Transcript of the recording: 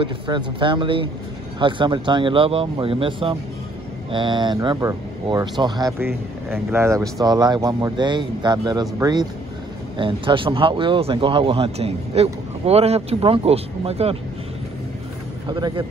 With your friends and family. Hug somebody, tell them you love them or you miss them. And remember, we're so happy and glad that we're still alive one more day. God let us breathe and touch some Hot Wheels and go Hot Wheel hunting. Hey, why do I have two Broncos? Oh my God. How did I get